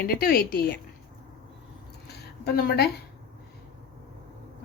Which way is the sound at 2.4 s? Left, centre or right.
Left.